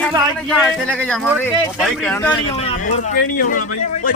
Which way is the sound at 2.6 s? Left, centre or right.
Centre.